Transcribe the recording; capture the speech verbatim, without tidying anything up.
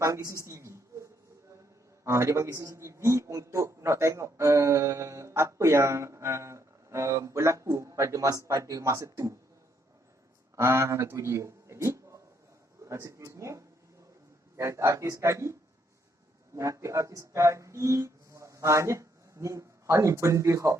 Panggil C C T V. Ha, dia panggil C C T V untuk nak tengok uh, apa yang uh, uh, berlaku pada masa pada masa tu. Ah, tu dia. Jadi uh, seterusnya yang terakhir sekali, yang terakhir sekali, ha, ni ni ha ni benda hak.